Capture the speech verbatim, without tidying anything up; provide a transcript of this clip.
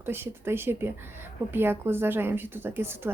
Ktoś się tutaj siepie po pijaku, zdarzają się tu takie sytuacje.